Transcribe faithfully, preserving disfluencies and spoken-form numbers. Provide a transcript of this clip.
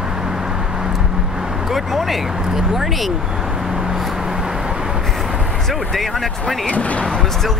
Good morning. Good morning. So, day one hundred twenty, we're still